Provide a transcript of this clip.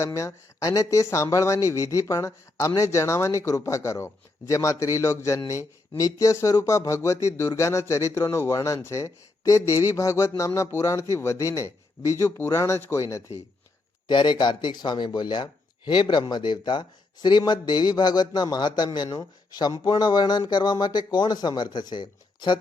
અને તે સાંભળવાની વિધિ પણ અમને જણાવવાની કૃપા કરો, જેમાં ત્રિલોકજનની નિત્ય સ્વરૂપા ભગવતી દુર્ગાના ચરિત્રોનું વર્ણન છે. તે દેવી ભાગવત નામના પુરાણથી વધીને બીજું પુરાણ જ કોઈ નથી. ત્યારે કાર્તિક સ્વામી બોલ્યા, હે બ્રહ્મદેવતા, શ્રીમદ દેવી ભાગવતના મહાત્મ્યનું સંપૂર્ણ વર્ણન કરવા માટે કોણ સમર્થ છે?